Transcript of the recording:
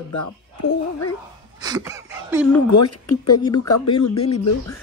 Da porra, velho. Ele não gosta que pegue no cabelo dele, não.